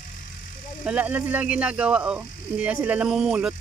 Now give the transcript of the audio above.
Wala na silang ginagawa, oh. Hindi na sila namumulot.